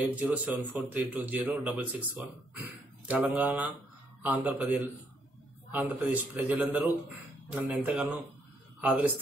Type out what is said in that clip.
8074320661. Telangana, Andhra Pradesh ప్రజలందరూ నన్ను ఎంతగానో ఆదరిస్తున్నారు.